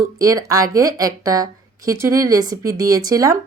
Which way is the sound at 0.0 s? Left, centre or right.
Centre.